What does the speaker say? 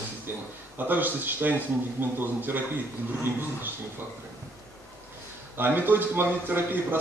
Системы, а также сочетание с медикаментозной терапией и другими физическими факторами. А методика магнитотерапии.